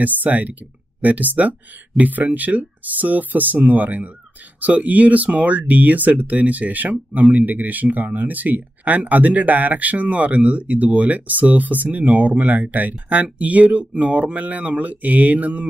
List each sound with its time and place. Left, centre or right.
0.0 s speech: right